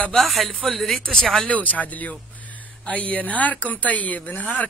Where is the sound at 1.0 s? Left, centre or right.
Centre.